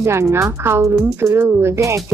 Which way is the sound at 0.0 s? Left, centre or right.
Right.